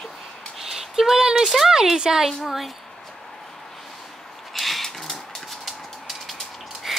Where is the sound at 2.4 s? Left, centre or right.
Centre.